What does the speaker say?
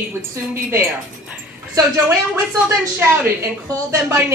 Would soon be there. So Joanne whistled and shouted and called them by name.